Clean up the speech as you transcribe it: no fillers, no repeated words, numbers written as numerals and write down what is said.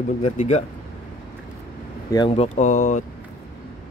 Bunter 3 yang Blok O.